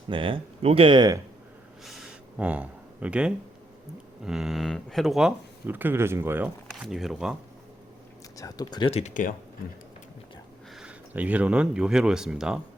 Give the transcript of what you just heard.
네, 요게 회로가 이렇게 그려진 거예요. 이 회로가. 자, 또 그려드릴게요. 이렇게. 자, 이 회로는 요 회로였습니다.